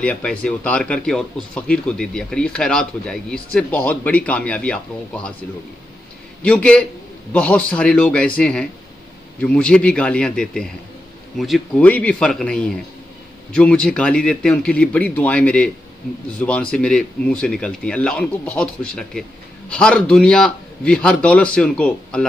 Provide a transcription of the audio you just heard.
या पैसे उतार करके और उस फ़कीर को दे दिया करिए, खैरात हो जाएगी। इससे बहुत बड़ी कामयाबी आप लोगों को हासिल होगी। क्योंकि बहुत सारे लोग ऐसे हैं जो मुझे भी गालियां देते हैं, मुझे कोई भी फ़र्क नहीं है। जो मुझे गाली देते हैं उनके लिए बड़ी दुआएं मेरे ज़ुबान से, मेरे मुंह से निकलती हैं। अल्लाह उनको बहुत खुश रखे, हर दुनिया भी हर दौलत से उनको अल्लाह।